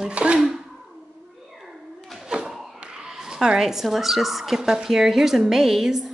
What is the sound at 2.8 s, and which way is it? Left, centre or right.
A woman's voice, centre.